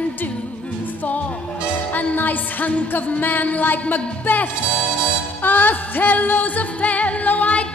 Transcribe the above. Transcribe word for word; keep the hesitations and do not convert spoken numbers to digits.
Do for a nice hunk of man like Macbeth. Othello's a fellow I.